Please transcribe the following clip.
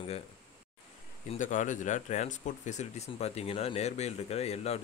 இந்த காலேஜில் டிரான்ஸ்போர்ட் ஃபெசிலிட்டிஸ்னு பார்த்தீங்கன்னா நியர்பையில் இருக்கிற எல்லா.